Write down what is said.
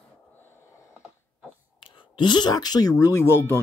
This is actually really well done.